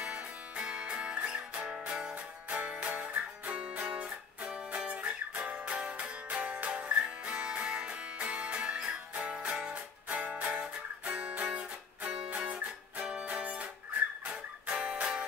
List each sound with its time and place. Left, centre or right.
0.0 s music: centre